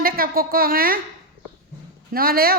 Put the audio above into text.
ได้กลับกกอกนะ นอนเร็ว